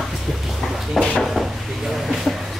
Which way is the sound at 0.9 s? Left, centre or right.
Centre.